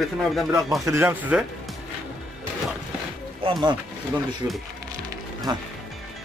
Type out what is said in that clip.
Metin abiden biraz bahsedeceğim size. Aman şuradan düşüyorduk. Ha.